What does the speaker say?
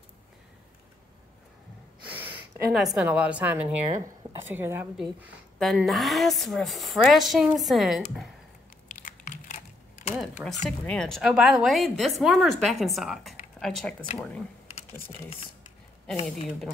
And I spent a lot of time in here. I figured that would be the nice, refreshing scent. Good, Rustic Ranch. Oh, by the way, this warmer's back in stock. I checked this morning, just in case any of you have been